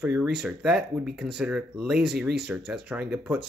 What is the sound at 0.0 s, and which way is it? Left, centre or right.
Speech, centre.